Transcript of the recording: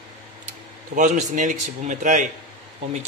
Το βάζουμε στην ένδειξη που μετράει.